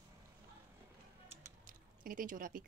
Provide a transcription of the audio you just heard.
Ganito yung tsura,